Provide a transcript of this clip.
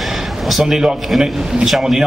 O sono dei luoghi, noi diciamo di no.